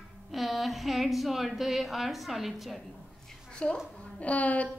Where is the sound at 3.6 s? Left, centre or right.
Centre.